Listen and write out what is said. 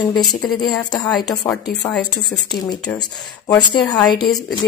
And basically they have the height of 45 to 50 meters. What's their height is?